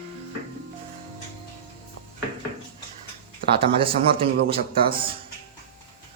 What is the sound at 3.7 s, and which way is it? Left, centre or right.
Speech, centre.